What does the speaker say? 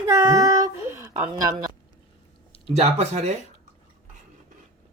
암냠냠. 이제 아빠 차례.